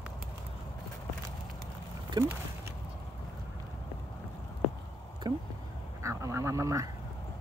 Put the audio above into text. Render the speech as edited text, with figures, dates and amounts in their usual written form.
Come. Come.